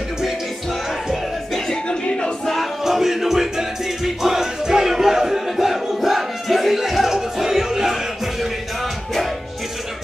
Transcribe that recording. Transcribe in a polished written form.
The whip me slide. Bitch, ain't gonna be no side. I'm in the whip that TV try. Tell your blood to the devil.